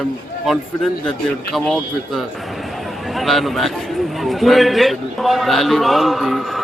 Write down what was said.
I'm confident that they will come out with a plan of action program which will rally all the